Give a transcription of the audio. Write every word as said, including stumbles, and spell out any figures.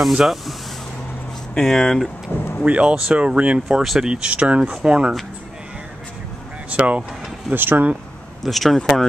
Comes up, and we also reinforce at each stern corner. So the stern, the stern corner.